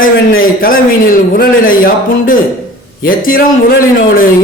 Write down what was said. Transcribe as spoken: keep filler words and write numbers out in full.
வெண்ணெய் களவினில் உரலிடை யாப்புண்டு எத்திரம் உரலினோடு.